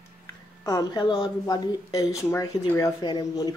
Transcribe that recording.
Hello everybody, it's Mark the Real Fan and Mooney.